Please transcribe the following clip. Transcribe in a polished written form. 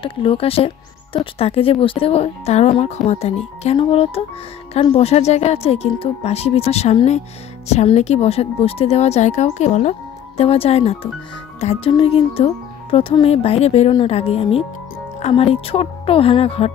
একটা লোক আসে তো তাকে যে বসতে দেবো তারও আমার ক্ষমতা নেই। কেন বলো তো? কারণ বসার জায়গা আছে, কিন্তু বাসি বিছানার সামনে সামনে কি বসতে দেওয়া যায় কাউকে বলো? দেওয়া যায় না তো। তার জন্য কিন্তু প্রথমে বাইরে বেরোনোর আগে আমি আমার এই ছোট্ট ভাঙা ঘর।